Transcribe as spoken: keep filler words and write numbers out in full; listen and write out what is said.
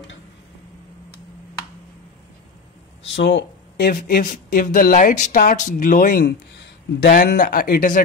So if, if, if the light starts glowing, then, uh, it is a